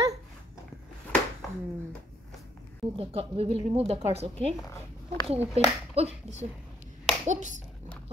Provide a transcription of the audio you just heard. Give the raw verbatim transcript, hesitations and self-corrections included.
Hmm. Remove the car- we will remove the cars, okay? How to open? Oh, this one. Oops.